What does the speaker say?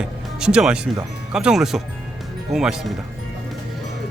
진짜 맛있습니다. 깜짝 놀랐어. 너무 맛있습니다.